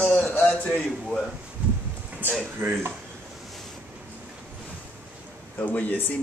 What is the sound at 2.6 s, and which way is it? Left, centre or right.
Speech, right.